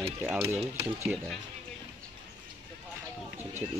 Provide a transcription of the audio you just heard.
ពាក់អាវលឿងជនជាតិដែរ ជនជាតិ។